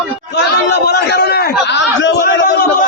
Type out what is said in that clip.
জয় বাংলা বলার কারণে।